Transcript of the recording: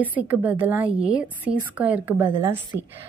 ஏசிக்கு பதிலாக ஏ, சி ஸ்கொயருக்கு பதிலாக சி.